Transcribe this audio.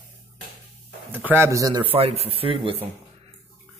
The crab is in there fighting for food with them.